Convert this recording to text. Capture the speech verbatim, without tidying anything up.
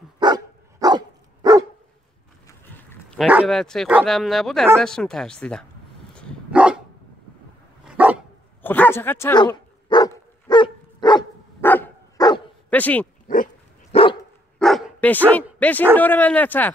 اگه بچه خودم نبود ازش می‌ترسیدم. خدا چقدر چند بشین بشین بشین دور من نچرخ.